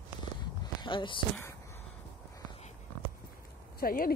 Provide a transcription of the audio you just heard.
Adesso. Cioè, io.